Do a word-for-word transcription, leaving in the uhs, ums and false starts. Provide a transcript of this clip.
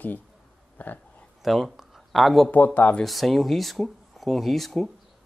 Aqui, né? Então, água potável sem o risco, com risco.